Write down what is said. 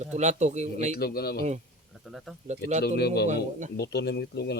Lato-lato kay Itlog na ba? Lato-lato. Itlog niyo Lato-lato nimo ba? ba? Buto na mo itlog na.